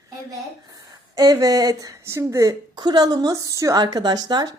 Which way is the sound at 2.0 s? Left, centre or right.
Right.